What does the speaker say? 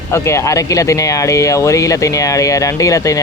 Okay, അര kilo തിനെ add ചെയ്യുക, 1 കിലോ തിനെ ആഡ് ചെയ്യുക, 2 കിലോ തിനെ.